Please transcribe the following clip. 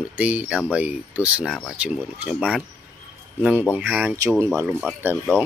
នាទីដើម្បីទស្សនាបាទជាមួយនឹងខ្ញុំបាទនឹងបង្ហាញជូនបាទលំអិតតែម្ដង។